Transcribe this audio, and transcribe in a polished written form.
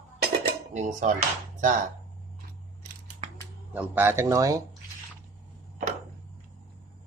1 ช้อนชา น้ำปลาจักหน่อย